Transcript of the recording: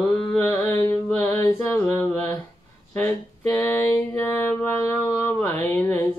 ثم أتبع سببا حتى إذا بلغ بين.